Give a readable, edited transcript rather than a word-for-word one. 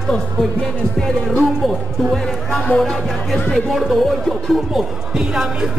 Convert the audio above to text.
Hoy viene este derrumbo, tú eres la muralla que este gordo hoy yo tumbo. Tira mis